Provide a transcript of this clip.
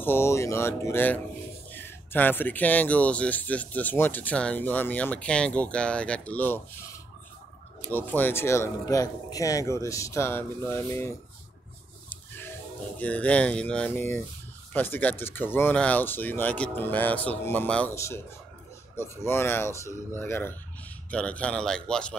Cold, you know, I do that. Time for the Kangos. It's just this winter time, you know what I mean? I'm a Kango guy. I got the little ponytail in the back of the Kango this time, you know what I mean? And get it in, you know what I mean? Plus they got this Corona out, so, you know, I get the mask over my mouth and shit. But Corona out, so, you know, I gotta kind of like watch my